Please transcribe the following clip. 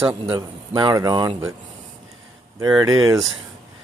Something to mount it on, but there it is.